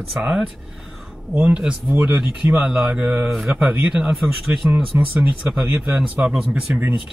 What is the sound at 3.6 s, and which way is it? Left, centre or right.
Speech, right.